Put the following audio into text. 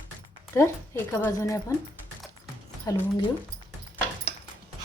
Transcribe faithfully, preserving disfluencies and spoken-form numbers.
तर एका बाजूने आपण हलवून घेऊ.